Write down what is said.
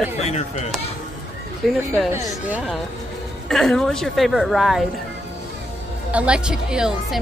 Cleaner fish. Cleaner fish, yeah. What was your favorite ride? Electric Eel, San